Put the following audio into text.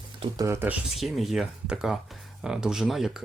Тут теж в схемі є така довжина, як